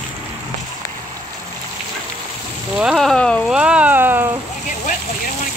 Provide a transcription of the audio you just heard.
Whoa, whoa. You want to get wet, but you don't want to